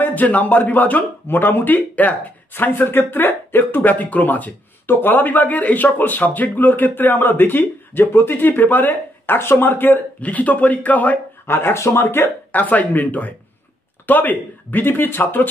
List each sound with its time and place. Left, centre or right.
0.0 s speech: left
11.4 s speech: left